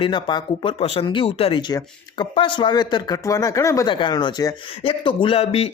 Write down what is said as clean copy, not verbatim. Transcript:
પાક ઉપર પસંદગી ઉતારી છે. કપાસ વાવેતર ઘટવાના ઘણા બધા કારણો છે. એક તો ગુલાબી.